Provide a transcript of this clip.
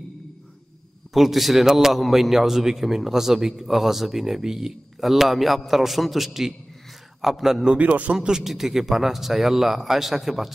বলতেছিলেন, আল্লাহুম্মা ইন্নী আউযু বিকা মিন গাযাবিক ওয়া গাযাবি নাবিয়্যিক। আল্লাহ, আমি আপনার অসন্তুষ্টি, আপনার নবীর অসন্তুষ্টি থেকে পানাহ চাই। আল্লাহ, আয়েশাকে বাঁচা।